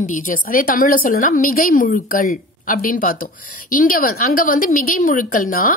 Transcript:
Integers. அதே தமிழ்ல சொல்லணும்னா மிகை முழுக்கள் அப்படின்னு பார்த்தோம். இங்க அங்க வந்து மிகை முழுக்கள்னா